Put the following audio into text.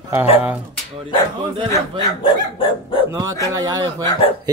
Ajá. Ahorita esconderlo, fue. No, hasta la llave fue.